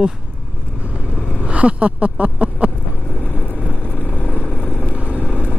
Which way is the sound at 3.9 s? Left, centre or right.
Left.